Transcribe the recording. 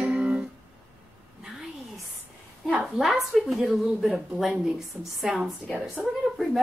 Nice. Now, last week we did a little bit of blending some sounds together. So we're going to